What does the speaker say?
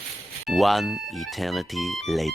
One eternity later.